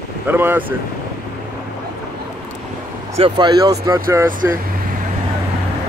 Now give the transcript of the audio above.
That am I say. Say firehouse, not Jersey.